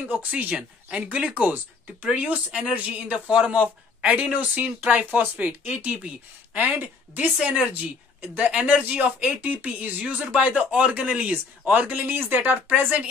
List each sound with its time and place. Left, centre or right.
0.0 s a woman's voice: right